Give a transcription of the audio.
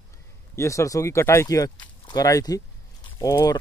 ये सरसों की कटाई कराई थी और।